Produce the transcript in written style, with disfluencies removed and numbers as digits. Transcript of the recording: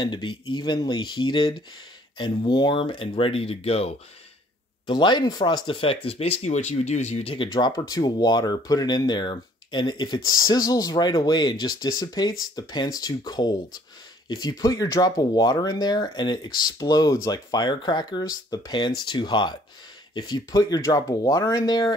To be evenly heated and warm and ready to go. The Leidenfrost effect is basically what you would do is you would take a drop or two of water, put it in there, and if it sizzles right away and just dissipates, the pan's too cold. If you put your drop of water in there and it explodes like firecrackers, the pan's too hot. If you put your drop of water in there